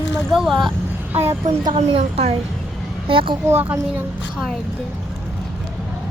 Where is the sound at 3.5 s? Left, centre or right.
Right.